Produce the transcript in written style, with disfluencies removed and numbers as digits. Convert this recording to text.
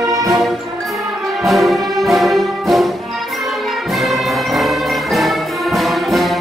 (no speech)